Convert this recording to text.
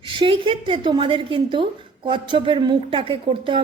সেই ক্ষেত্রে তোমাদের কিন্তু কচ্ছপের মুখটাকে করতে হবে।